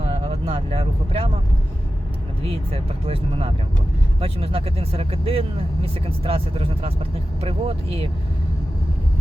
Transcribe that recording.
Одна для руху прямо, дві — це в протилежному напрямку. Бачимо знак 1.41, місце концентрації дорожньо-транспортних пригод і.